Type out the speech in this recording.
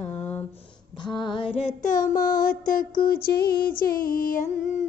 భారతమాతకు జై జై.